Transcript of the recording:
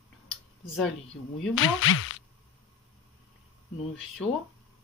Залью его. Ну и все.